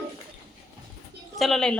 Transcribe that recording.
ચલો, લઈ લો.